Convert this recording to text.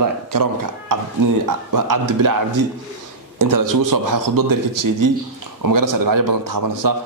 Garoonka Cabdi Bile Cabdi inta la isugu soo baxay khudbad dheer ka jeediyey oo magaranaysa dhinacyo badan taabanaysa.